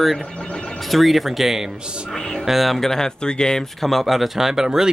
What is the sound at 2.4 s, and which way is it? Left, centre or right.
Speech, centre.